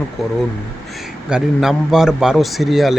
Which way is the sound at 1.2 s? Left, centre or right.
Centre.